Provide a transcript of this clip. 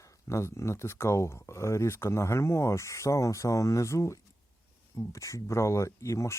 Натискав різко на гальмо, аж в самому-самому низу чуть брала і машина.